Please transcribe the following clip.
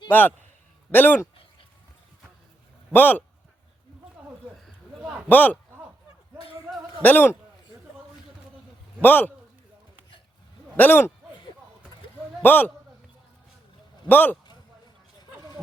বাদ। Balloon. Ball. Ball. Balloon. Ball. Balloon. Ball. Ball.